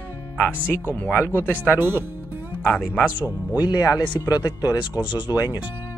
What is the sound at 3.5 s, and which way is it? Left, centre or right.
Speech, left.